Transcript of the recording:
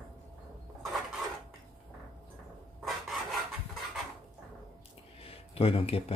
Tulajdonképpen.